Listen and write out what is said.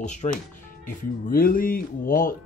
Strength. If you really want